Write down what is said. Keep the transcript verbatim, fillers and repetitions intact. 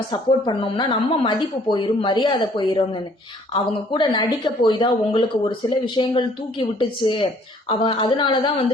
Support பண்ணோம்னா நம்ம மதிப்பு போயிரும், மரியாதை போயிரும்னு. அவங்க கூட நடிக்க போய் தான் உங்களுக்கு ஒரு சில விஷயங்கள் தூக்கி விட்டுச்சு. அவ அதனாலதான் வந்து.